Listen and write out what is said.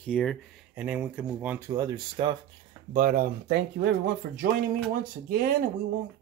Here, and then we can move on to other stuff. But thank you everyone for joining me once again, and we won't.